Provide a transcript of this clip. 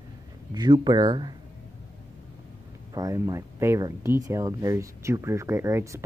Jupiter. Probably my favorite detail. There's Jupiter's Great Red Spot.